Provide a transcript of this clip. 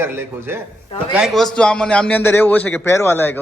લખ્યું છે, તો કંઈક વસ્તુ આમ અને આમની અંદર એવું હશે કે પહેરવા લાયક.